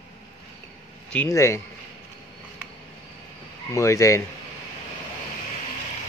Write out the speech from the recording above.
9 dề, 10 dề này.